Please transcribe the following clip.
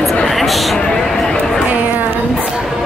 Spanish. And